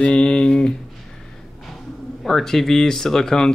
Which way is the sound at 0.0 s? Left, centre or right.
Centre.